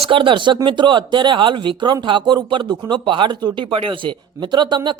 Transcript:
નમસ્કાર દર્શક મિત્રો, અત્યારે હાલ વિક્રમ ઠાકોર ઉપર દુઃખનો પહાડ તૂટી પડ્યો છે. મિત્રો, તમને